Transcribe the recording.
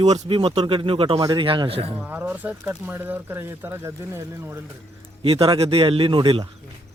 ಈ ವರ್ಷ ಬಿ ಮತ್ತೊಂದು ಕಡೆ ನೀವು ಕಟಾವ್ ಮಾಡಿರಿ, ಹೆಂಗೆ ಅನ್ಸೈತೆ ನಿಮ್ಗೆ? 6 ವರ್ಷ ಆಯ್ತು ಕಟ್ ಮಾಡಿದವ್ರ ಕರೆ, ಈ ಥರ ಗದ್ದಿನ ಎಲ್ಲಿ ನೋಡಿಲ್ರಿ. ಈ ಥರ ಗದ್ದೆ ಎಲ್ಲಿ ನೋಡಿಲ್ಲ.